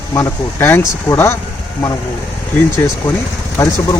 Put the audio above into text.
మనకు ట్యాంక్స్ కూడా మనకు క్లీన్ చేసుకొని పరిశుభ్రం.